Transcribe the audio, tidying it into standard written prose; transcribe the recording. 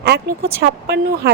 1,56,000।